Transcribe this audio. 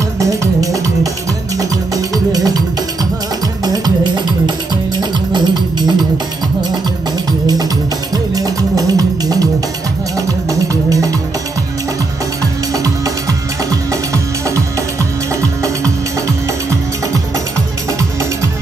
Mehmet emmi, Mehmet emmi yüreğim, aha Mehmet emmi, beyler bunu bilmiyor, aha Mehmet emmi, beyler bunu bilmiyor, aha Mehmet emmi.